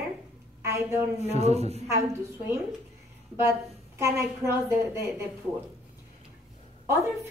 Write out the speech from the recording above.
I don't know how to swim, but can I cross the pool? Other